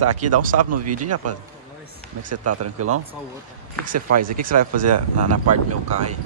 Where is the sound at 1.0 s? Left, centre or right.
Right.